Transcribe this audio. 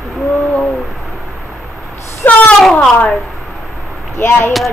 Bro. So hard. Yeah, you're.